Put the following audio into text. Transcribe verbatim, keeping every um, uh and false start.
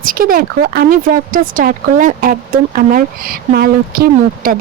আজকে দেখো, আমি ব্লগটা স্টার্ট করলাম একদম আমার মা লক্ষ্মীর মুখটা।